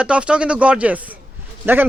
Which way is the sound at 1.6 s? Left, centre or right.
Right.